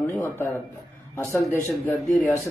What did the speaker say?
नहीं होता। असल दहशतगर्दी रियासत।